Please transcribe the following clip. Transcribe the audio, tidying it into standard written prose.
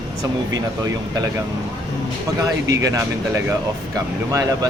Sa movie na to, yung talagang pagkakaibigan namin talaga off-cam. Lumalabas.